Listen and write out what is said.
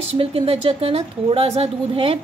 Milk in the jug करना थोड़ा सा दूध है।